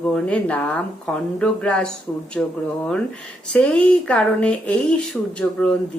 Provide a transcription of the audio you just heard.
গ্রহণের নাম খণ্ডগ্রাস সূর্যগ্রহণ। সেই কারণে এই সূর্যগ্রহণ।